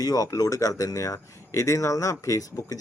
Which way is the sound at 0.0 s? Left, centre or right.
Left.